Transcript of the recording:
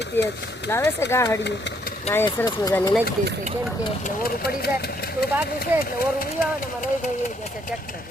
લાવે છે ગાહડિયું, અહીંયા સરસ મજાની નાખી દે છે, કેમ કે એટલે ઓરું પડી જાય. થોડુંક આગું છે એટલે ઓરું ઉયું આવે ને. અમારે રવિભાઈ વહી ગયા છે ટ્રેક્ટર.